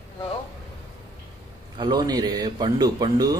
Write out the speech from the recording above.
Hello. Hello नहीं रे, पंडू पंडू।